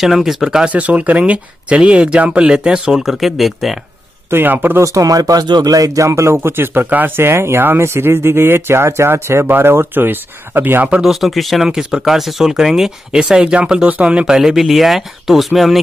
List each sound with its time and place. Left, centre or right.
0.0 s speech: centre
0.7 s speech: right; by 3.7 s centre
4.3 s speech: right
4.7 s speech: right
6.3 s speech: right
7.2 s speech: right
11.0 s speech: centre; by 14.2 s right
14.2 s speech: centre